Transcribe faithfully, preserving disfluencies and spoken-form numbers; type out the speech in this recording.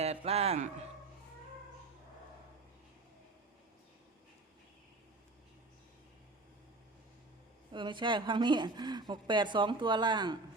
ดล่าง เออไม่ใช่ครั้งนี้หกแปดสองตัวล่าง